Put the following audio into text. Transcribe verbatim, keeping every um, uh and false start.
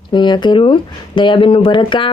અહીંયા કર્યું દયાબેનનું ભરતકામ.